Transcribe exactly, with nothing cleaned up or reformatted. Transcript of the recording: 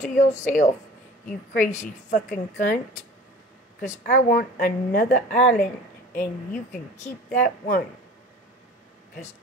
To yourself, you crazy fucking cunt. 'Cause I want another island, and you can keep that one. 'Cause